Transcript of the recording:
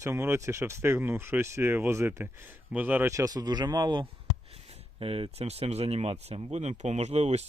В цьому році ще встигну щось возити, бо зараз часу дуже мало цим всім займатися. Будемо по можливості.